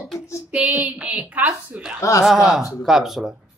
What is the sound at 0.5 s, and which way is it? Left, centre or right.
A woman's voice, right.